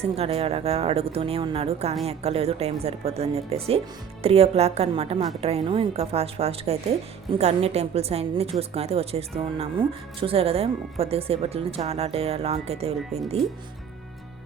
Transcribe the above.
ఇంకా అడగ అడుగుతూనే ఉన్నాడు, కానీ ఎక్కలేదు, టైం సరిపోతుందని చెప్పేసి. 3 o'clock అనమాట మాకు ట్రైను. ఇంకా ఫాస్ట్ ఫాస్ట్గా అయితే ఇంకా అన్ని టెంపుల్స్ అన్ని చూసుకొని అయితే వచ్చేస్తూ ఉన్నాము. చూసారు కదా, కొద్దిసేపట్లో చాలా లాంగ్ అయితే వెళ్ళిపోయింది.